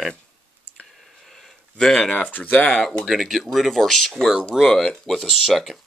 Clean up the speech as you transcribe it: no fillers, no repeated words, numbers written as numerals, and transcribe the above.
Okay. Then after that, we're going to get rid of our square root with a second